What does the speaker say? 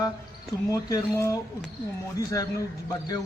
74મો મોદી સાહેબનું બર્થડે.